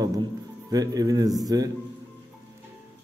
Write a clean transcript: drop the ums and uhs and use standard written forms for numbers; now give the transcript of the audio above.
Alın ve evinizde.